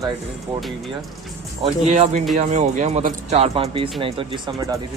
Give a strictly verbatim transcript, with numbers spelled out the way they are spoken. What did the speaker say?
Light import हुई हुई है। और ये अब इंडिया में हो गया, मतलब चार पांच पीस, नहीं तो जिस समय डाली थी।